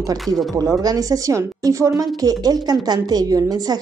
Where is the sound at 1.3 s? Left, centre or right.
Right.